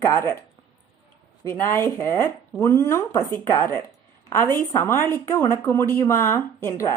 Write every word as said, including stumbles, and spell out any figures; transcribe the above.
காரர். விநாயகர் உண்ணும் பசிக்காரர். அதை சமாளிக்க உனக்கு முடியுமா என்றார்.